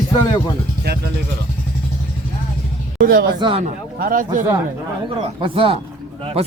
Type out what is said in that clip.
45 કોને? 50 આના. 50, 50.